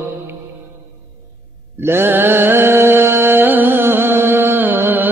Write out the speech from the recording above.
لا.